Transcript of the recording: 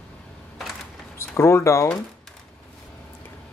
Scroll down.